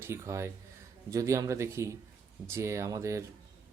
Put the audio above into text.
ঠিক হয়। যদি আমরা দেখি যে আমাদের।